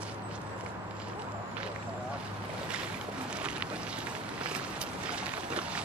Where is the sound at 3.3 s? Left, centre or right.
Centre.